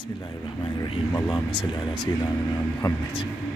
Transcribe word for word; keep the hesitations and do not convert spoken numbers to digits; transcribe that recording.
Bismillahirrahmanirrahim. Allahümme salli ala seyyidina Muhammed.